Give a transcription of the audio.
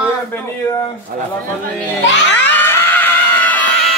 Bienvenida a la familia.